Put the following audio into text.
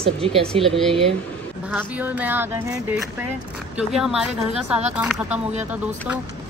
सब्जी कैसी लग रही है? भाभी और मैं आ गए हैं डेट पे, क्योंकि हमारे घर का सारा काम खत्म हो गया था दोस्तों।